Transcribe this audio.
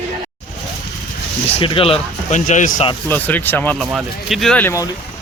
Biscuit colour, 45-60 plus रिक्षामधला माल आहे. किती झाले माऊली?